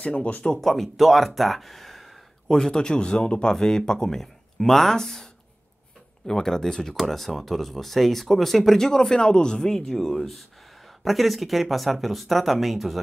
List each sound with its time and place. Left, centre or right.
0.0 s speech: left
0.5 s speech: centre
2.4 s speech: centre